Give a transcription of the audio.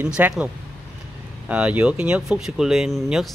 Chính xác luôn. Giữa cái nhớt Fujikulin, nhớt.